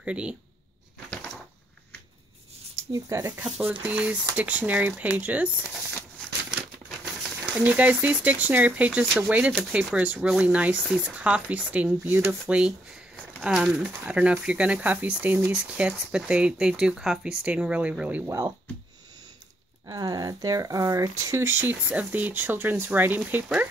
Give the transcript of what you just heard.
Pretty. You've got a couple of these dictionary pages. And you guys, these dictionary pages, the weight of the paper is really nice. These coffee stain beautifully. I don't know if you're going to coffee stain these kits, but they do coffee stain really, really well. There are two sheets of the children's writing paper.